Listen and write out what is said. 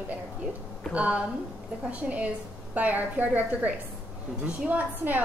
Interviewed. Cool. The question is by our PR director, Grace. Mm-hmm. She wants to know,